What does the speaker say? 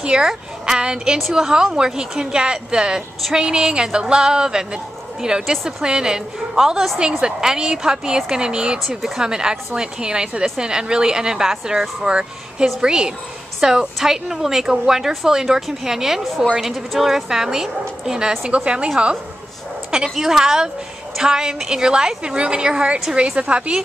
Here and into a home where he can get the training and the love and the discipline and all those things that any puppy is going to need to become an excellent canine citizen and really an ambassador for his breed. So Tytan will make a wonderful indoor companion for an individual or a family in a single family home. And if you have time in your life and room in your heart to raise a puppy,